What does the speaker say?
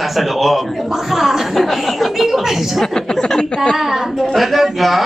Nasa loob. Baka. Hindi ko pa siya nakikita. Talaga?